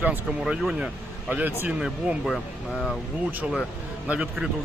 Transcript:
Лисичанському районі авіаційні бомби влучили на відкриту.